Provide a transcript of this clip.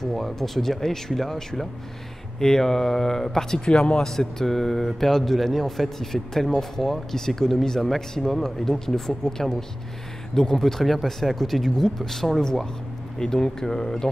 pour se dire hey, je suis là, je suis là. Et particulièrement à cette période de l'année, en fait, il fait tellement froid qu'ils s'économisent un maximum et donc ils ne font aucun bruit. Donc on peut très bien passer à côté du groupe sans le voir. Et donc dans